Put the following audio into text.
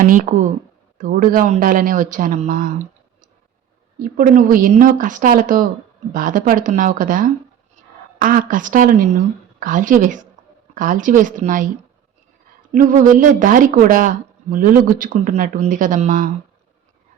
నీకు తోడుగా ఉండాలనే వచ్చానమ్మా. ఇప్పుడు నువ్వు ఎన్నో కష్టాలతో బాధపడుతున్నావు కదా, ఆ కష్టాలు నిన్ను కాల్చివేస్తున్నాయి. నువ్వు వెళ్ళే దారి కూడా ముళ్ళులు గుచ్చుకుంటున్నట్టు ఉంది కదమ్మా.